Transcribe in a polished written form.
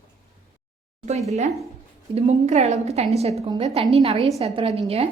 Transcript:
இப்போ இதில் இது முங்குற அளவுக்கு தண்ணி சேர்த்துக்கோங்க. தண்ணி நிறைய சேர்த்துறாதீங்க.